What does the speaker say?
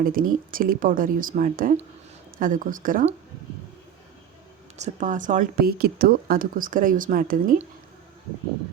ಮಾಡಿದ್ದೀನಿ. Chilli powder use ಮಾಡಿದೆ, ಅದಕ್ಕೋಸ್ಕರ ಸ್ವಲ್ಪ ಸಾಲ್ಟ್ ಬೇಕಿತ್ತು, ಅದಕ್ಕೋಸ್ಕರ ಯೂಸ್ ಮಾಡ್ತಿದ್ದೀನಿ.